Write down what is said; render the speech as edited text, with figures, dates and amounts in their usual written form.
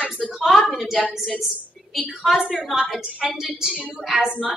The cognitive deficits, because they're not attended to as much.